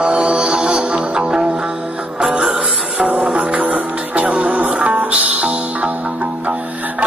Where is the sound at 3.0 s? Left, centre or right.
Right.